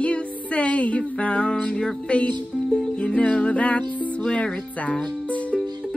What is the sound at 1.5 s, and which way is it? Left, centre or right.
Music, left.